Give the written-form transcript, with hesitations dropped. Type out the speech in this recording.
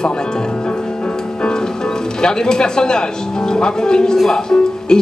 Formateur. Gardez vos personnages, vous racontez une histoire. Et